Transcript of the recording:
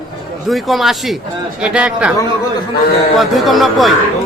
2 কম 80, এটা একটা 2 কম 90।